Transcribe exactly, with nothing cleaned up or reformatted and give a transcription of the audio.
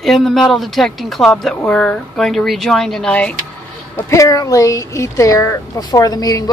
In the metal detecting club that we're going to rejoin tonight apparently eat there before the meeting.